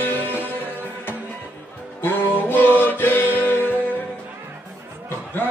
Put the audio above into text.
Owó dé. Ọ̀gá.